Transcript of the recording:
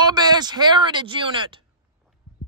Wabash Heritage Unit.